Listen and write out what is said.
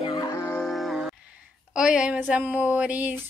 Oi, oi, meus amores!